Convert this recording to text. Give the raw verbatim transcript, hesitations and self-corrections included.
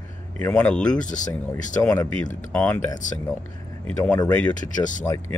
You don't wanna lose the signal. You still wanna be on that signal. You don't want a radio to just like, you